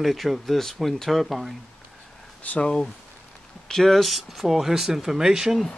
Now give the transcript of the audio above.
Of this wind turbine. So just for his information,